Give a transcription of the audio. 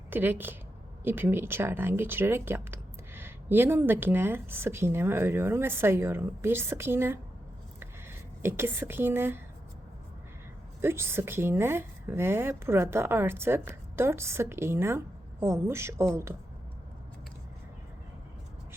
Direkt ipimi içeriden geçirerek yaptım. Yanındakine sık iğnemi örüyorum ve sayıyorum. Bir sık iğne, iki sık iğne, 3 sık iğne ve burada artık 4 sık iğnem olmuş oldu.